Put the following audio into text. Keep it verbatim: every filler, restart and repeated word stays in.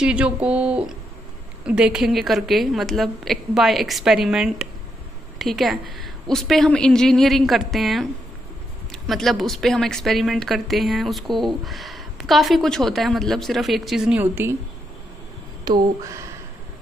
चीज़ों को देखेंगे करके, मतलब एक बाय एक्सपेरिमेंट, ठीक है। उस पर हम इंजीनियरिंग करते हैं, मतलब उस पर हम एक्सपेरिमेंट करते हैं, उसको काफ़ी कुछ होता है, मतलब सिर्फ एक चीज़ नहीं होती। तो।